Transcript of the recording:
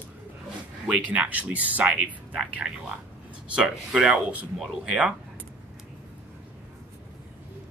We can actually save that cannula. So we've got our awesome model here.